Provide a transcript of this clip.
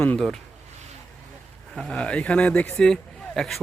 সুন্দর। এখানে দেখছি এক।